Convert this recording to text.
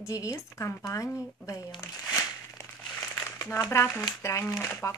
Девиз компании Vaeon. На обратной стороне упаковки.